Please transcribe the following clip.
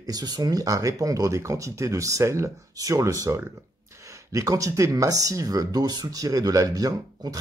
Et se sont mis à répandre des quantités de sel sur le sol. Les quantités massives d'eau soutirées de l'Albien